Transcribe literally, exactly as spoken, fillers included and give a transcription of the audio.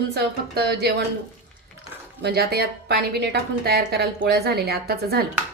तुमचं फक्त जेवण म्हणजे आता यात पाणी बिणी टाकून तयार करायला पोळ्या झालेल्या, आत्ताच झालं.